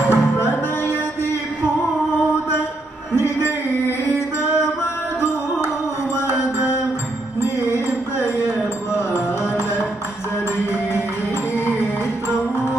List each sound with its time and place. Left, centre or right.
0.1 s music: left
6.1 s music: left
11.5 s music: left